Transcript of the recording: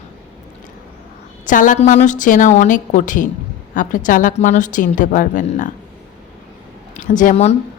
চালাক মানুষ চেনা অনেক কঠিন, আপনি চালাক মানুষ চিনতে পারবেন না। যেমন।